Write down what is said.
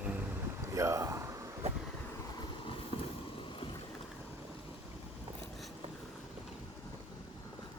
야.